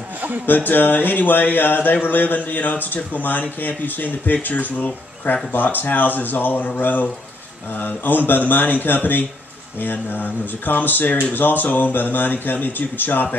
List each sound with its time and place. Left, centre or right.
0.5 s speech: left